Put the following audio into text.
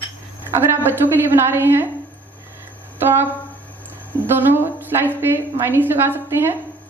अगर आप बच्चों के लिए बना रहे हैं तो आप दोनों स्लाइस पे मायोनीज लगा सकते हैं।